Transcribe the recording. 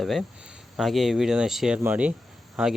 ಹಾಗೆ ಈ ವಿಡಿಯೋನ ಶೇರ್ ಮಾಡಿ. ಹಾಗೆ.